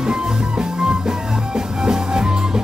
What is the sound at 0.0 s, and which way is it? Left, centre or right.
Music, right.